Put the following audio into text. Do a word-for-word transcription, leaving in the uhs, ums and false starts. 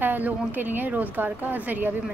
लोगों के लिए रोज़गार का ज़रिया भी।